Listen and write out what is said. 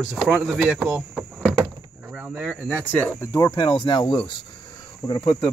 The front of the vehicle and around there, and that's it. The door panel is now loose. We're going to put the